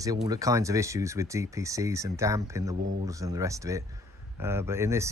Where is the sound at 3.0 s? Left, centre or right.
Centre.